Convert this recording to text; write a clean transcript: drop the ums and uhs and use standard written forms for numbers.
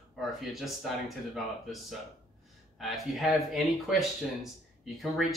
or if you're just starting to develop this serve. If you have any questions, you can reach